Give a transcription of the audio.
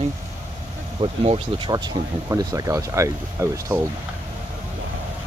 But most of the trucks came from Quinnesec, I was told.